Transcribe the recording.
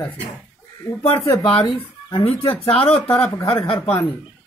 ऊपर से बारिश और नीचे चारों तरफ घर घर पानी।